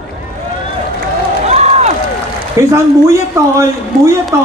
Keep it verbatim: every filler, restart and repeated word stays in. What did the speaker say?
其實每一代每一代。